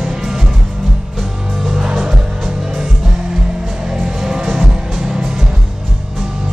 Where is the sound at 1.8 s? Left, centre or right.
Centre.